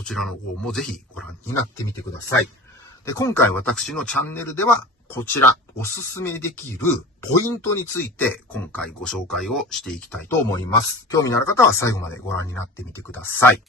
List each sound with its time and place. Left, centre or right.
0.0 s speech: centre
3.1 s speech: centre